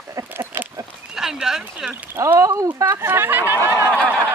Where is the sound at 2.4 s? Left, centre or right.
Right.